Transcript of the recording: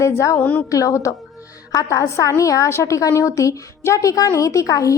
जाऊन उठलं होतं. आता सानिया अशा ठिकाणी होती ज्या ठिकाणी ती काही.